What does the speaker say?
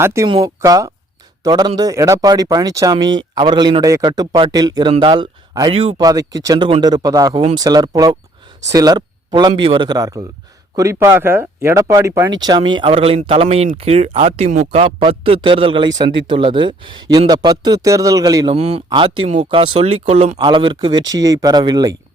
அதிமுக தொடர்ந்து எடப்பாடி பழனிசாமி அவர்களினுடைய கட்டுப்பாட்டில் இருந்தால் அழிவு பாதைக்கு சென்று கொண்டிருப்பதாகவும் சிலர் புலம்பி வருகிறார்கள். குறிப்பாக எடப்பாடி பழனிசாமி அவர்களின் தலைமையின் கீழ் அதிமுக 10 தேர்தல்களை சந்தித்துள்ளது. இந்த 10 தேர்தல்களிலும் அதிமுக சொல்லிக்கொள்ளும் அளவிற்கு வெற்றியை பெறவில்லை.